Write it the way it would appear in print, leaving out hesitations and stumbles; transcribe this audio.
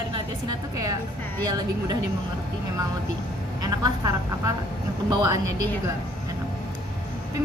Natya Shina tuh kayak ya lebih mudah dimengerti, memang lebih enak lah karakter apa pembawaannya dia juga enak. Tapi